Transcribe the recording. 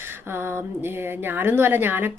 ഞാനൊന്നുമല്ല, ഞാനൊക്കെ.